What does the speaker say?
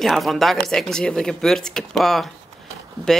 Ja, vandaag is er eigenlijk niet zo heel veel gebeurd. Ik heb bij